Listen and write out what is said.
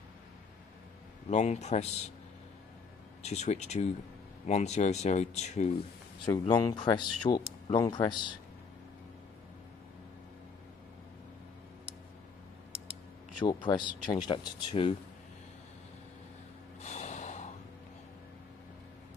Long press to switch to 1002. So long press, short, long press, short press, change that to 2.